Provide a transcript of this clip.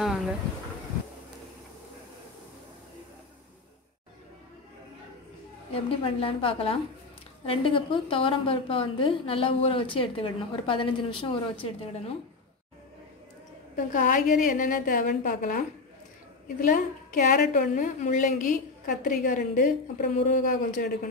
வாங்க. எப்படி பண்ணலான்னு பார்க்கலாம். 2 கப்பு துவரம் பருப்பை வந்து நல்லா ஊற வச்சு எடுத்துக்கிடணும். ஒரு 15 நிமிஷம் ஊற வச்சு எடுத்துக்கிடணும். இப்போ காய்கறி என்னென்ன தேவைன்னு பார்க்கலாம். இதில் கேரட் 1, முள்ளங்கி, கத்திரிக்காய் 2, அப்புறம் முருங்கைக்காய் கொஞ்சம் எடுக்கணும்.